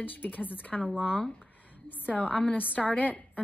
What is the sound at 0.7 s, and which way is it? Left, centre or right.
Speech, centre.